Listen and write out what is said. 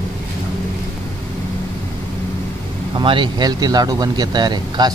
हमारी हेल्थी लाडू बन के तैयार है। खा।